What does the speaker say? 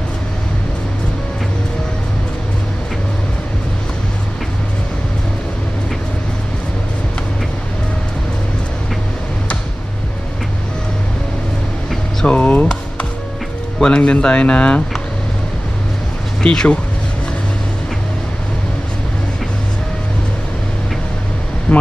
So, kuha lang din tayo ng tissue.